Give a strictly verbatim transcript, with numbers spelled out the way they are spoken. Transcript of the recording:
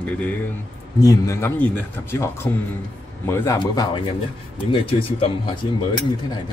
Để để nhìn, ngắm nhìn này, thậm chí họ không mở ra mở vào anh em nhé. Những người chơi sưu tầm họ chỉ mở như thế này thôi.